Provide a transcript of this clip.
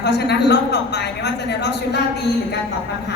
เพราะฉะนั้นรอบต่อไปไม่ว่าจะในรอบชุดราตรีหรือการตอบคำถาม